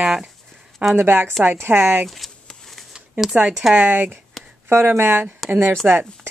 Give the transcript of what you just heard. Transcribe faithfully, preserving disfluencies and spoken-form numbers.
On the back side tag, inside tag, photo mat, and there's that.